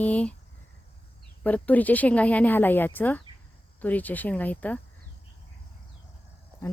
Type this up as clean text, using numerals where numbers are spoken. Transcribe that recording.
परत तुरीच्या शेंगा ह्या न्यायला यायचं, तुरीच्या शेंगा इथं. आणि.